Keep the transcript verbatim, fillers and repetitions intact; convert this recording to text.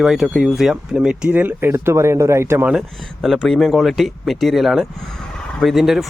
ആയിട്ടൊക്കെ യൂസ് ചെയ്യാം. പിന്നെ മെറ്റീരിയൽ എടുത്തു പറയേണ്ട ഒരു ഐറ്റമാണ്. നല്ല പ്രീമിയം ക്വാളിറ്റി മെറ്റീരിയലാണ്. അപ്പോൾ ഇതിന്റെ ഒരു.